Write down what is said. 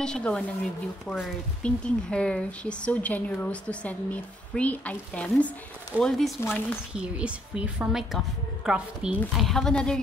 Siya gawa ng review for thanking her. She's so generous to send me free items. All this one is here is free from my crafting. I have another.